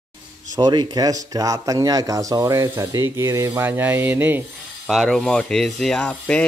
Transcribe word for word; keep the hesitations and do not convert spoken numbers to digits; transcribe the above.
Sorry guys, datangnya agak sore, jadi kirimannya ini baru mau disiapin.